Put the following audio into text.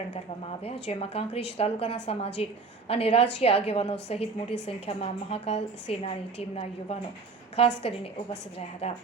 કરવામાં આવ્યા, જેમાં કાંકરેજ તાલુકાના સામાજિક અને રાજકીય આગેવાનો સહિત મોટી સંખ્યામાં મહાકાલ સેનાની ટીમના યુવાનો ખાસ કરીને ઉપસ્થિત રહ્યા હતા.